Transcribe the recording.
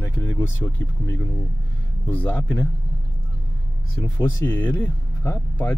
Né, que ele negociou aqui comigo no Zap, né? Se não fosse ele, rapaz.